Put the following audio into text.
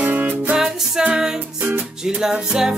By the signs, she loves every.